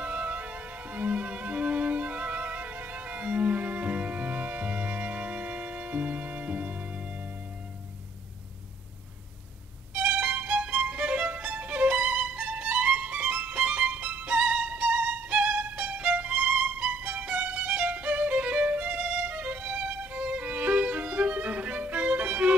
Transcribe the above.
(no speech)